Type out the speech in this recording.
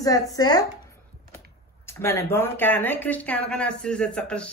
Sterilizatsiya, mana bankani, крышка ni qanaqa sterilizatsiya qilish.